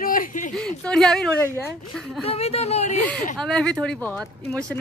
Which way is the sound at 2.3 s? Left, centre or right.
Left.